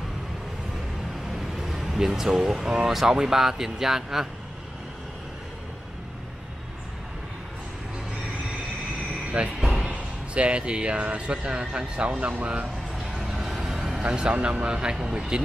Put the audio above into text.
Biển số 63 Tiền Giang ha. Đây, xe thì xuất tháng 6 năm 2019.